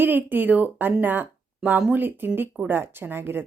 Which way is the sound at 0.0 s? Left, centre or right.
Right.